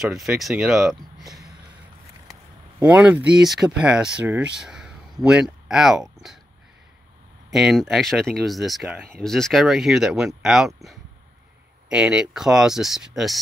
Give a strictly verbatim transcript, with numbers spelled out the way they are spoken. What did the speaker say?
Started fixing it up. One of these capacitors went out, and actually I think it was this guy. It was this guy right here that went out, and it caused a, a